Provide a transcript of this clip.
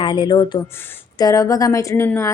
आलेलो होतो. तर बघा मैत्रिणींनो.